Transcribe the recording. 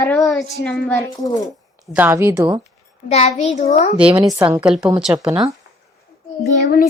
6వ వచనం వరకు. దావీదు దావీదు దేవుని సంకల్పము చొప్పున దేవుని.